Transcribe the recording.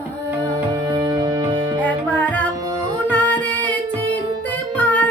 একবার আপনারে চিনতে।